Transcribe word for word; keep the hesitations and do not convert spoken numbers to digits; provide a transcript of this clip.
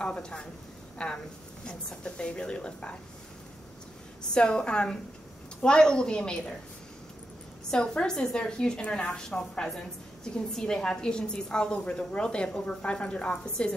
All the time, um, and stuff that they really live by. So um, why Ogilvy and Mather? So first is their huge international presence. As you can see, they have agencies all over the world. They have over five hundred offices.